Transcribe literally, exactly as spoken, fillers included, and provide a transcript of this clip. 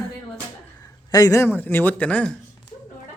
ಏ, ಇದೇ ಮಾಡ್ತೀನಿ. ನೀವು ಓದ್ತೇನಾ?